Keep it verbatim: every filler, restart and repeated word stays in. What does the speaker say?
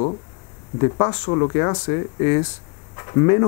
De paso, lo que hace es menos.